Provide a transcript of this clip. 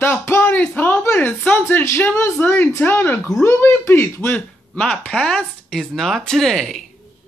The body's hopping and Sunset Shimmer's laying down a groovy beat with My Past Is Not Today.